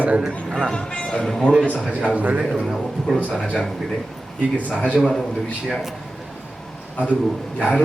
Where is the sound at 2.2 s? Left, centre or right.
Right.